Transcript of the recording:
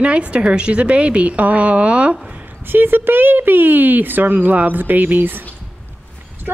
Nice to her. She's a baby. Aw, she's a baby. Storm loves babies.